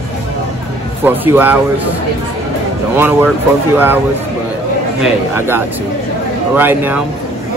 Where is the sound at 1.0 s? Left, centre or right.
Centre.